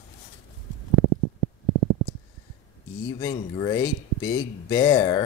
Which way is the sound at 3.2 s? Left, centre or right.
Centre.